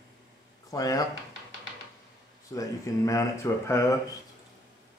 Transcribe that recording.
Clamp so that you can mount it to a post.